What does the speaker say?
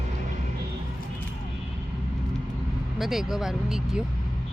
બધે ગવાર ઉગી ગયો.